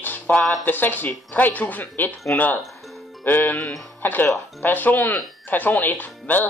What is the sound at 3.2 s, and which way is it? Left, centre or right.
Speech, left.